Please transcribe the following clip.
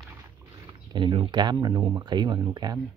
Cái này nuôi cám là nuôi mặt khỉ mà nuôi cám.